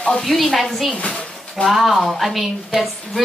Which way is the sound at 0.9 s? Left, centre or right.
Left.